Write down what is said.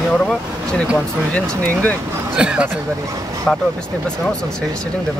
Oro chini constituency ni wngwi chwng Basaibari party office ni bwskango chwng sitting.